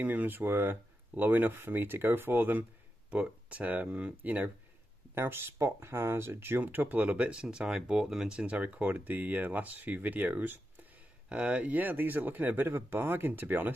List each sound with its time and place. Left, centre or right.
0.0 s speech: right
5.1 s speech: right